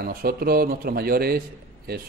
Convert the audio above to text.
Nosotros, nuestros mayores,